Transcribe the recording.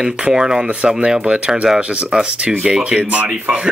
Porn on the thumbnail, but it turns out it's just us two gay kids.